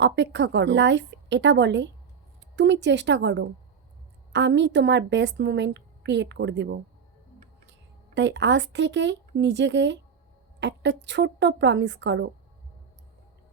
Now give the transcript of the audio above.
অপেক্ষা করো। লাইফ এটা বলে, তুমি চেষ্টা করো, আমি তোমার best moment create করে দেব। তাই আজ থেকেই নিজেকে একটা ছোট্ট প্রমিস করো।